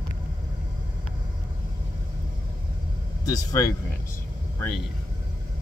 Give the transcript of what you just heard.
This fragrance, Rave.